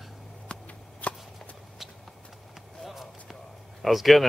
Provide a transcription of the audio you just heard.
I was getting